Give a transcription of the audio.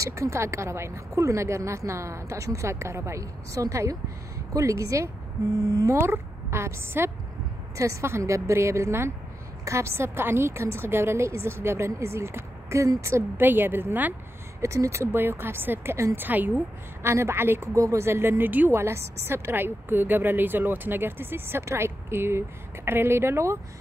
ጭክን ከዓ ቀረባ ኢና። ኩሉ ነገር ናትና እንተኣሽሙስ ኣብ ቀረባ እዩ። So እንታይ እዩ፣ ኩሉ ግዜ more ኣብ ሰብ ተስፋ ክንገብር የብልናን። ካብ ሰብ ከዓኒ ከምዚ ክገብረለይ፣ እዚ ክገብረኒ፣ እዚ ኢልካ ክንፅበ የብልናን። እቲ ንፅበዮ ካብ ሰብ ከ እንታይ እዩ? ኣነ ባዕለይ ክገብሮ ዘለኒ ድዩ ዋላስ ሰብ ጥራይ እዩ ክገብረለይ ዘለዎ? እቲ ነገር ሰብ ጥራይ እዩ ክዕረለይ ዘለዎ?